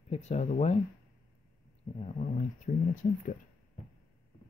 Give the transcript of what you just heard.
Picks out of the way. Yeah, we're only 3 minutes in. Good.